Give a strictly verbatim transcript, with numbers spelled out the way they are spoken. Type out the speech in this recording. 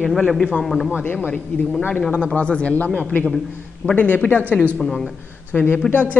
என்வெல் எப்படி ஃபார்ம் பண்ணமோ அதே மாதிரி இதுக்கு முன்னாடி நடந்த ப்ராசஸ் எல்லாமே அப்ளிகபிள். பட் இந்த எபிடாக்சியல் யூஸ் பண்ணுவாங்க. ஸோ இந்த எபிடாக்சியல்.